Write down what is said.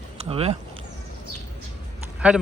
હવે.